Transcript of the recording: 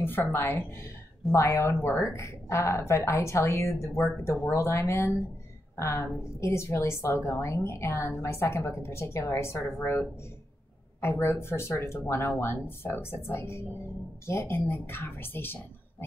From my own work. But I tell you, the world I'm in, it is really slow going. And my second book in particular, I wrote for sort of the 101 folks. It's like, get in the conversation.